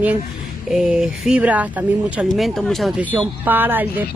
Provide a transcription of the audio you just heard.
Fibras, también mucho alimento, mucha nutrición para el deporte.